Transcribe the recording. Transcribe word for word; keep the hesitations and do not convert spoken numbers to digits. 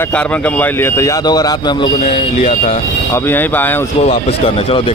Carbon का mobile लिया था, याद होगा रात में हम लोगों ने लिया था। अभी यहीं पर आए हैं उसको वापस करने। चलो देख।